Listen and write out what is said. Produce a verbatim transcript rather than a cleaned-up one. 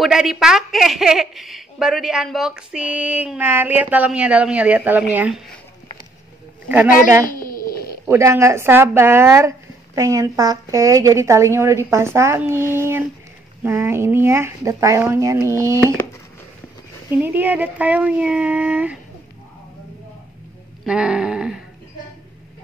Udah dipakai, baru di unboxing. Nah, lihat dalamnya, dalamnya, lihat dalamnya. Karena udah udah nggak sabar pengen pakai, jadi talinya udah dipasangin. Nah, ini ya detailnya nih. Ini dia detailnya. Nah.